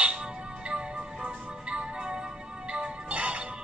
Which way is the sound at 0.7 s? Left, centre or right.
Right.